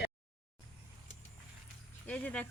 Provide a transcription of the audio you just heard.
এই যে দেখো।